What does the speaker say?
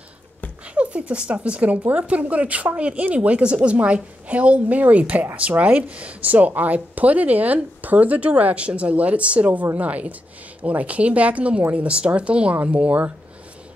I don't think this stuff is going to work, but I'm going to try it anyway because it was my Hail Mary pass, right? So I put it in per the directions. I let it sit overnight. And when I came back in the morning to start the lawnmower,